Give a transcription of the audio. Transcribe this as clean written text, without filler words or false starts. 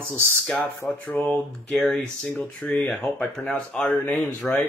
Scott Futrell, Gary Singletree. I hope I pronounced all your names right.